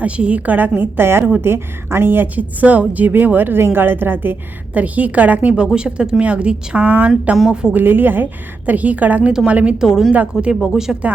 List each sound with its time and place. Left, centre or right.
0.0 s a woman's voice: right
0.8 s a woman's voice: right
4.7 s a woman's voice: right
5.6 s a woman's voice: centre; by 7.1 s right
7.4 s a woman's voice: centre
7.7 s a woman's voice: right
9.7 s speech: centre